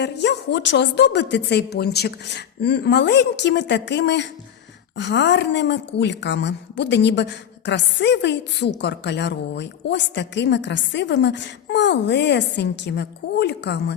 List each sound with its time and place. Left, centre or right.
0.0 s a woman's voice: left